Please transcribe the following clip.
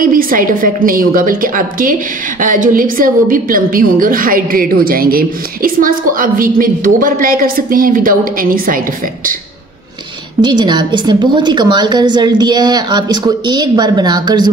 भी side effect नहीं होगा, बल्कि आपके जो लिप्स है वो भी प्लम्पी होंगे और हाइड्रेट हो जाएंगे। इस मास्क को आप वीक में 2 बार अप्लाई कर सकते हैं without any side effect. जी जनाब, इसने बहुत ही कमाल का रिजल्ट दिया है। आप इसको एक बार बनाकर।